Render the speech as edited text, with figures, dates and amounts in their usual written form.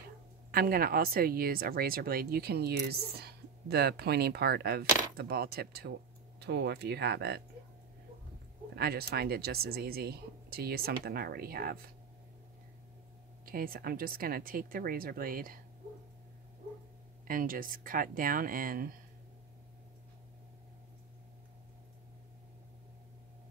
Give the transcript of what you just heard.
I'm going to also use a razor blade. You can use the pointy part of the ball tip tool if you have it. But I just find it just as easy to use something I already have. Okay, so I'm just going to take the razor blade and just cut down in.